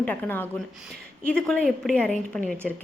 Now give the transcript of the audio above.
டக்குன்னு ஆகும்னு. இதுக்குள்ளே எப்படி அரேஞ்ச் பண்ணி வச்சுருக்கேன்.